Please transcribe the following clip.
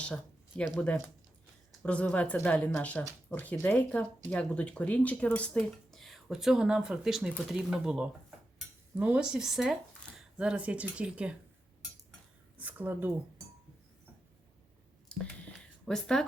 Як буде розвиватися далі наша орхідейка, як будуть корінчики рости. Оцього нам фактично і потрібно було. Ну, ось і все. Зараз я цю тільки складу. Ось так.